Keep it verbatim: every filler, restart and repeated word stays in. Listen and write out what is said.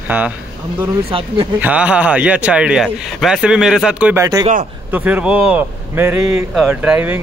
हाँ हम दोनों भी साथ में। हाँ हाँ हाँ, ये अच्छा आइडिया है। वैसे भी मेरे साथ कोई बैठेगा तो फिर वो मेरी ड्राइविंग।